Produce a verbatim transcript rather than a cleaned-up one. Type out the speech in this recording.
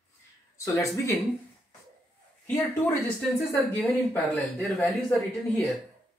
So let's begin. Here two resistances are given in parallel. Their values are written here.